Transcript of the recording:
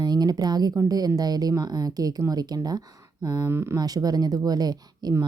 ഇങ്ങനെ പ്രാഗിക്കൊണ്ട് എന്തായാലും ഈ കേക്ക് മുറിക്കണ്ട. മാഷ് പറഞ്ഞതുപോലെ.